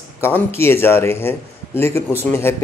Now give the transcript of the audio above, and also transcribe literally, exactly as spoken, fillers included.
काम किए जा रहे हैं, लेकिन उसमें हैप्पी।